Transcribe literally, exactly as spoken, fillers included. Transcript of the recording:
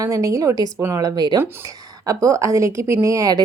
ആണെന്നുണ്ടെങ്കിൽ ഒരു ടീസ്പൂണോളം വരും. അപ്പോൾ അതിലേക്ക് പിന്നെ ആഡ്.